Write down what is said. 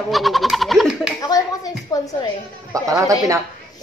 Uubos niya. Ako lang kasi sponsor eh. Parang tayong.